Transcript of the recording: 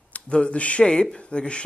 The shape, the